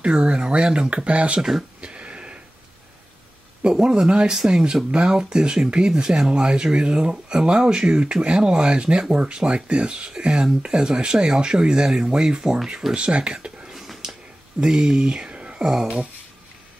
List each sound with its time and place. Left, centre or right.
0.0 s speech: right
1.8 s a sound: right
3.6 s speech: right
12.4 s speech: centre
12.9 s speech: right
14.6 s speech: centre
15.6 s speech: centre